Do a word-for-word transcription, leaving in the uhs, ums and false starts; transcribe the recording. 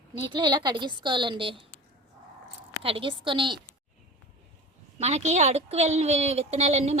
నీటిలో ఇలా కడిగేసుకోవాలండి. కడిగేసుకొని మనకి అడుక్కు వెళ్ళిన విత్తనాలన్నీ.